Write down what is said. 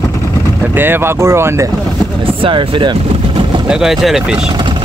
If they ever go around there, I'm sorry for them. They got a jellyfish.